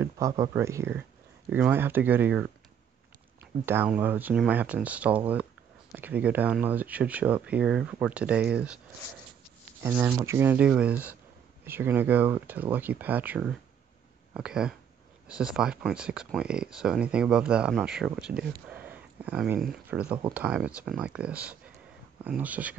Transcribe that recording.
Should pop up right here. You might have to go to your downloads and you might have to install it. Like if you go downloads, it should show up here where today is. And then what you're going to do is you're going to go to the Lucky Patcher. Okay, this is 5.6.8, so anything above that, I'm not sure what to do. I mean, for the whole time it's been like this. And let's just